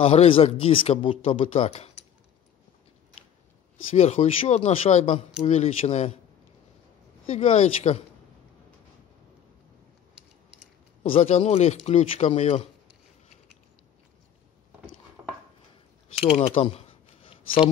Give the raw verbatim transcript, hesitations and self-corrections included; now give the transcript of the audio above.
Огрызок диска будто бы так. Сверху еще одна шайба увеличенная. И гаечка. Затянули ключиком ее. Все, она там сама.